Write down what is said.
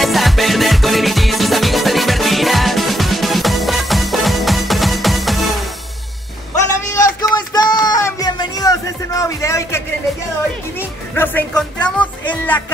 A perder con Eric y sus amigos te divertirás. Hola amigos, ¿cómo están? Bienvenidos a este nuevo video. Y que creen, el día de hoy, Kimi, nos encontramos en la